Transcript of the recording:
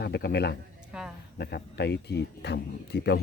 ไปกับแม่ล่าง ค่ะ นะครับ ไปที่ถ้ำที่เปียว